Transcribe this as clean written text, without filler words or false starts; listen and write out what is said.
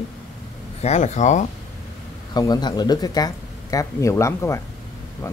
Khá là khó, không cẩn thận là đứt cái cáp, cáp nhiều lắm các bạn.